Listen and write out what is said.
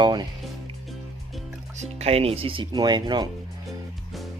นี่ ไข่นี่40หน่วยพี่น้อง